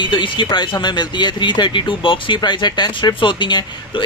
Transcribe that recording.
तो इसकी प्राइस हमें मिलती है 332, बॉक्स की प्राइस है, 10 स्ट्रिप्स होती हैं। तो।